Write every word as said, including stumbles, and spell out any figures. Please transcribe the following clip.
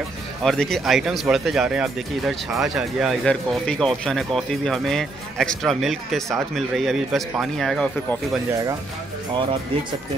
और देखिए आइटम्स बढ़ते जा रहे हैं। आप देखिए इधर छाछ आ गया, इधर कॉफ़ी का ऑप्शन है, कॉफ़ी भी हमें एक्स्ट्रा मिल्क के साथ मिल रही है। अभी बस पानी आएगा और फिर कॉफ़ी बन जाएगा। और आप देख सकते हैं।